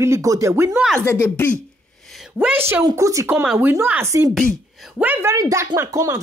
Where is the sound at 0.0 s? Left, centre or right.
Right.